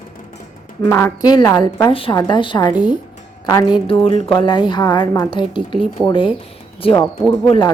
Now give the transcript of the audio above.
মাকে লাল পাড় সাদা শাড়ি, কানে দুল, গলায় হার, মাথায় টিকলি পরে যে অপূর্ব।